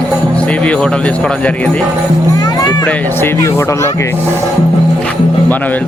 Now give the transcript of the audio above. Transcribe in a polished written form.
CB hotel తీసుకోవడం జరిగింది. ఇప్పుడే సిబి హోటల్లోకి మనం.